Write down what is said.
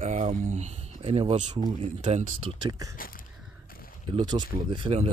Any of us who intends to take the Lotus plot, the 300